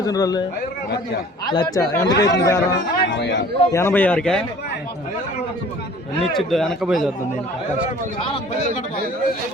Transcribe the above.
1,00,000. ఎంతకైతుంది బేరం? 86కే. ఎన్ని ఇచ్చిద్దో వెనక పోయి చూద్దాం దీనికి.